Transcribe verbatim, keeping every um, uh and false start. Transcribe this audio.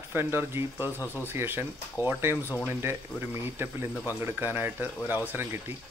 Fender Jeepers association Kottayam സോണിന്റെ ഒരു മീറ്റപ്പിൽ ഇന്ന് പങ്കെടുക്കാനായിട്ട് ഒരവസരം കിട്ടി.